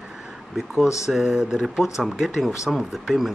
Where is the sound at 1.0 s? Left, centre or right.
Centre.